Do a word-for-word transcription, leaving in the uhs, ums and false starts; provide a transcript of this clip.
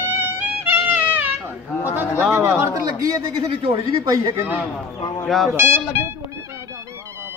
पता नहीं लगी भी अमर लगी है ते किसी की झोली भी पई है कि नहीं। क्या बात। सुर लगे झोली।